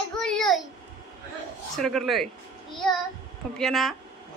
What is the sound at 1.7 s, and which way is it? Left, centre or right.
A child's voice, centre.